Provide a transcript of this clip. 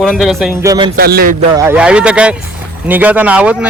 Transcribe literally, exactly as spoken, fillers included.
पोरांचं कसं एन्जॉयमेंट चालले एकदम. यावी तर काय निघायचं नावच नाही.